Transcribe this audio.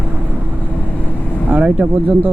2:30 পর্যন্ত।